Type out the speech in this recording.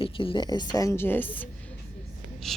Şekilde Essences.